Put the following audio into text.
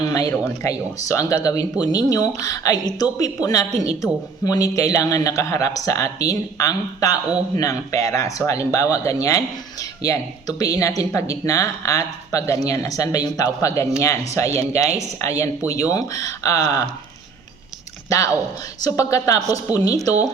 Mayroon kayo. So ang gagawin po ninyo ay itupi po natin ito, ngunit kailangan nakaharap sa atin ang tao ng pera. So halimbawa ganyan, yan, tupiin natin pagitna at pag ganyan. Asan ba yung tao? Pag ganyan. So ayan guys, ayan po yung tao. So pagkatapos po nito,